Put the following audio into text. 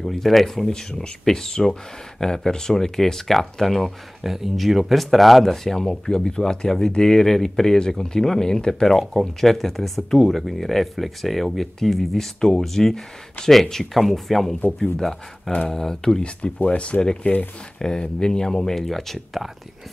Con i telefoni ci sono spesso persone che scattano in giro per strada, siamo più abituati a vedere riprese continuamente, però con certe attrezzature, quindi reflex e obiettivi vistosi, se ci camuffiamo un po' più da turisti può essere che veniamo meglio accettati.